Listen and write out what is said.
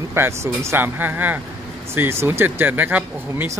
0803554077 นะครับ โอ้โหมี